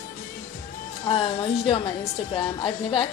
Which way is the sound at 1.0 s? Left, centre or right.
Left.